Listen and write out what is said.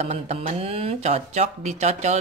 Temen-temen cocok dicocol.